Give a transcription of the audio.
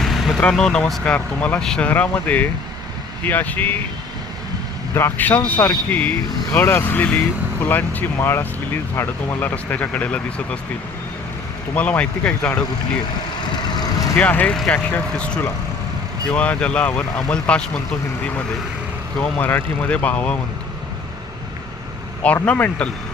मित्रांनो नमस्कार. तुम्हाला शहरामध्ये ही अशी द्राक्षांसारखी घड असलेली, फुलांची माळ असलेली झाडं तुम्हाला रस्त्याच्या कडेला दिसत असतील. तुम्हाला माहिती का ही झाडं कुठली आहेत? हे आहे कॅशिया फिस्टुला किंवा ज्याला आपण अमलताश म्हणतो हिंदीमध्ये किंवा मराठीमध्ये बाहवा म्हणतो. ऑर्नामेंटल.